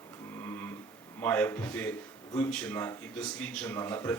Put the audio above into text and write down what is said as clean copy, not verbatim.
Має бути вивчена і досліджена на предмет.